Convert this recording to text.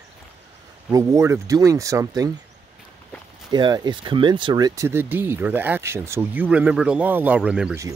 Reward of doing something is commensurate to the deed or the action. So you remembered Allah, Allah remembers you.